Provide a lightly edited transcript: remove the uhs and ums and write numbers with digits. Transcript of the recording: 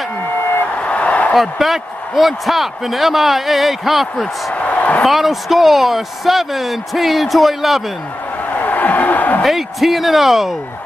Are back on top in the MIAA conference. Final score 17-11. 18-0.